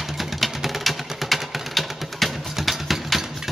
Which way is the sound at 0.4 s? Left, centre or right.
Centre.